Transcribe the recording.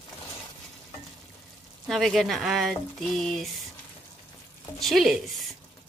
Now we're gonna add these chilies.